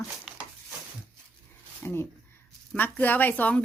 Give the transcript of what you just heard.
อันนี้หมักเกลือไว้2